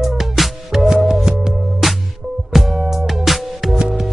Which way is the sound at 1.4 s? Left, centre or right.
Centre.